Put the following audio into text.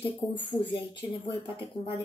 Confuzie aici, e nevoie poate cumva de